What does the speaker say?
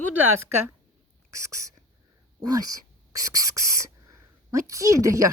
Будь ласка. Кс-кс. Ось. Кс-кс-кс. Матільда, я.